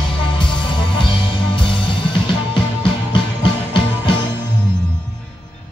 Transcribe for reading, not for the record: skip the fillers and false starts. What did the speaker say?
(no speech)